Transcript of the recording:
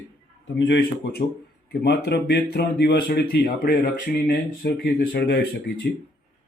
તમે જોઈ શકો છો કે માત્ર 2-3 દિવાસળીથી આપણે રક્ષણીને સરખી રીતે સળગાવી શકીએ છીએ.